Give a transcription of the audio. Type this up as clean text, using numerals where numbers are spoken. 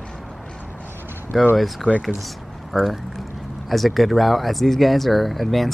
Go as quick as, or as a good route as these guys, or advanced.